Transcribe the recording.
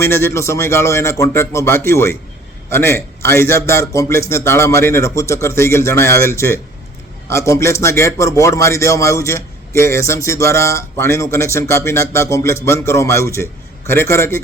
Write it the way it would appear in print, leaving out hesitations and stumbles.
મહિના જેટલો સમયગાળો એના કોન્ટ્રાક્ટમાં બાકી હોય અને આ ઇજારદાર કોમ્પ્લેક્સને તાળા મારીને રફુચક્કર થઈ ગયેલ જણાઈ આવેલ છે. આ કોમ્પ્લેક્સના ગેટ પર બોર્ડ મારી દેવામાં આવ્યું છે કે એસએમસી દ્વારા પાણીનું કનેક્શન કાપી નાખતા કોમ્પ્લેક્સ બંધ કરવામાં આવ્યું છે. ખરેખર હકીકત.